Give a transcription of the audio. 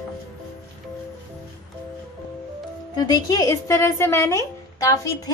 तो देखिए इस तरह से मैंने काफ़ी।